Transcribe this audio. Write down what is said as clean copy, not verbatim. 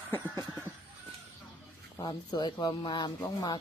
ความสวยความงามต้องมา